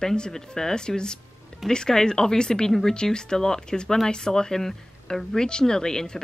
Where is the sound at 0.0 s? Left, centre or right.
Centre.